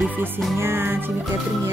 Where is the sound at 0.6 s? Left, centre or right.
Right.